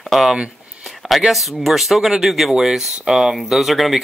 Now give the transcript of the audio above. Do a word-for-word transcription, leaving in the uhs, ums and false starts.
Um, I guess we're still gonna do giveaways. Um, those are gonna be